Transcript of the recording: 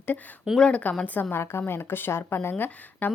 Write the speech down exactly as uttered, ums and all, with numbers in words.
உங்களோட கமெண்ட்ஸை மறக்காமல் எனக்கு ஷேர் பண்ணுங்கள். நம்ம.